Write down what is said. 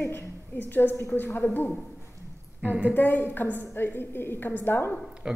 It's just because you have a boom. And the day it comes down.